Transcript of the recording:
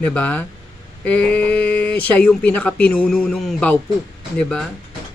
'Di ba? Eh siya yung pinakapinuno nung Baofu, 'di ba?